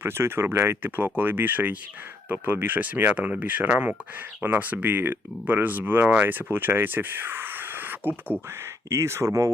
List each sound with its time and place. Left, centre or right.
0.0 s speech: right
8.9 s speech: right